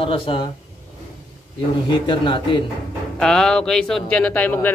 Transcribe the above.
Para sa yung heater natin. Ah, okay. So, dyan na tayo.